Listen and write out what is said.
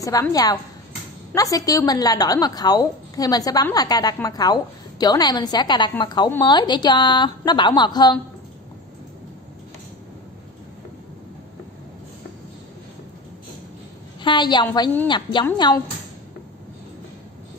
Sẽ bấm vào, nó sẽ kêu mình là đổi mật khẩu, thì mình sẽ bấm là cài đặt mật khẩu. Chỗ này mình sẽ cài đặt mật khẩu mới để cho nó bảo mật hơn. Hai dòng phải nhập giống nhau.